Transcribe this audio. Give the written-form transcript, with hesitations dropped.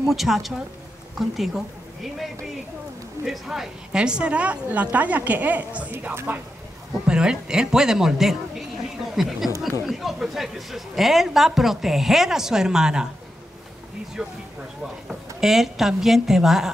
Muchacho contigo. He may be his height, Él será la talla que es, but he got bite. Pero él puede morder. He gonna protect his sister. Él va a proteger a su hermana. He's your keeper as well. Él también te va.